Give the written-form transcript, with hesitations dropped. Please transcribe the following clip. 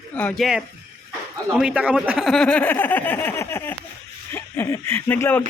Oh, Jeff. Kumita ka mo. Naglawag.